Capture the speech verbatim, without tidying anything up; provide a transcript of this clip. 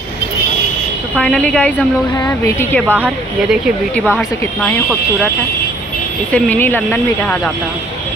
तो finally guys हम लोग हैं वीटी के बाहर। ये देखिए वीटी बाहर से कितना ही खूबसूरत है, इसे मिनी लंदन भी कहा जाता है।